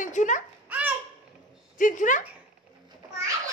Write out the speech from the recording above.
ଚିହ୍ନୁଛୁ ନା? ଚିହ୍ନୁଛୁ ନା?